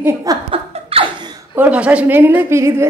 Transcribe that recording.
ওর ভাষা শুনে নিলে পিরিত।